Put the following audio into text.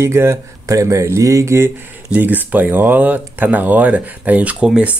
Liga, Premier League, Liga Espanhola. Tá na hora da gente começar.